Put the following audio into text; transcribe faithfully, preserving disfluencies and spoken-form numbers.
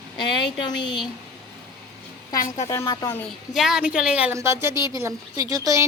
এই টমি, কান কাটার মা টমি, যা আমি চলে গেলাম, দরজা দিয়ে দিলাম, তুই জুতো।